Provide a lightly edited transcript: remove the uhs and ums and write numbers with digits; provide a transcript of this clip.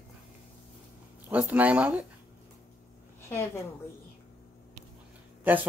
What's the name of it? Heavenly. That's